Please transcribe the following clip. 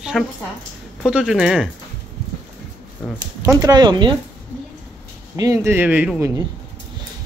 포도주네. Con trai 없냐? 미인인데 얘 왜 이러고 있니?